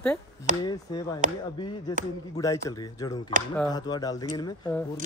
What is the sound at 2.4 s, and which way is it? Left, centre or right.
Speech, centre.